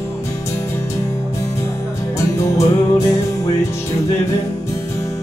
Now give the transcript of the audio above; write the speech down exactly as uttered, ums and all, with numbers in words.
When the world in which you're living.